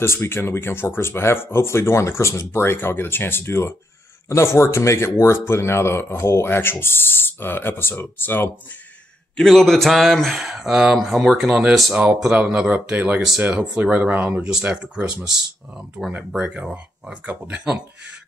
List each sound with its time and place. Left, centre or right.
0.0 s speech: left
9.4 s speech: centre
11.9 s speech: centre
16.3 s speech: centre